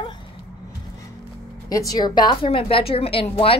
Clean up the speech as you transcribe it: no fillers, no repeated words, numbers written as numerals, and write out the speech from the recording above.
It's your bathroom and bedroom in one.